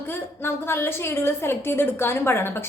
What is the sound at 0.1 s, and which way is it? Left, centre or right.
A woman's voice, left.